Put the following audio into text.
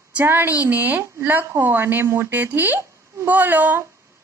જાણીને લખો અને મોટેથી બોલો.